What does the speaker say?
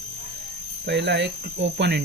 पहिला आहे ओपन.